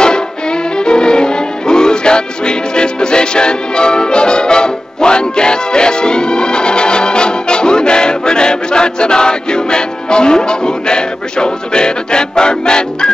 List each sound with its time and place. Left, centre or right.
0.0 s music: left